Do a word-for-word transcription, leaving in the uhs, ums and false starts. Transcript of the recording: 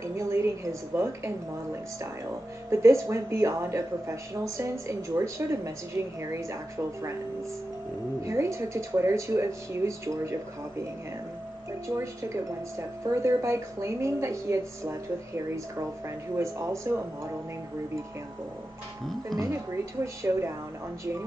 Emulating his look and modeling style. But this went beyond a professional sense, and George started messaging Harry's actual friends. Ooh. Harry took to Twitter to accuse George of copying him. But George took it one step further by claiming that he had slept with Harry's girlfriend, who was also a model named Ruby Campbell. The men agreed to a showdown on January.